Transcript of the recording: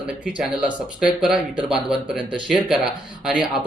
नक्की चॅनलला सबस्क्राईब करा, इतर बांधवांपर्यंत शेअर करा आणि आपण.